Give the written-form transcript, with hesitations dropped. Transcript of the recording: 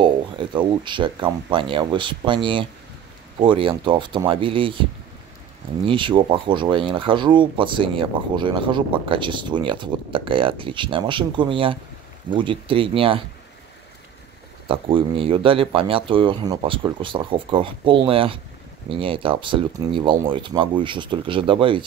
Это лучшая компания в Испании по ренту автомобилей. Ничего похожего я не нахожу. По цене я похожие нахожу, по качеству нет. Вот такая отличная машинка у меня будет 3 дня. Такую мне ее дали, помятую, но поскольку страховка полная, меня это абсолютно не волнует. Могу еще столько же добавить.